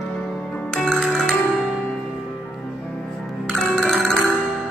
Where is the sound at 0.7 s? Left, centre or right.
Centre.